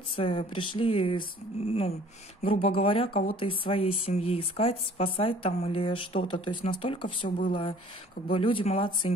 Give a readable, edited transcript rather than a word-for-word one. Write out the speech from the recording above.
Пришли, ну, грубо говоря, кого-то из своей семьи искать, спасать там или что-то. То есть настолько все было, как бы люди молодцы.